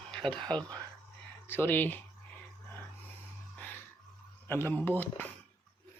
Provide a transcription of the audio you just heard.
Sorry. Ang lambot.